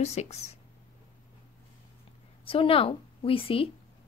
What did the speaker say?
6. So now we see